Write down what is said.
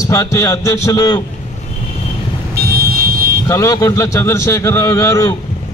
Party అధ్యక్షులు కల్వకుంట్ల చంద్రశేఖరరావు గారు.